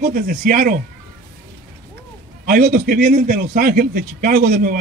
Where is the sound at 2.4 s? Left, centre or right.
Right.